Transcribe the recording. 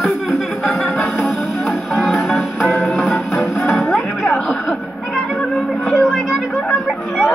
Let's go. I got to go number 2. I got to go number 2.